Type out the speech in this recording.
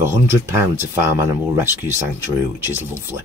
£100 to Farm Animal Rescue Sanctuary, which is lovely.